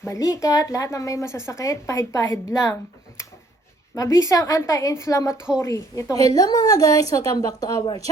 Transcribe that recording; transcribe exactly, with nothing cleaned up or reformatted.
Balikat, lahat ng may masasakit, pahid-pahid lang. Mabisang anti-inflammatory. Itong Hello mga guys! Welcome back to our channel.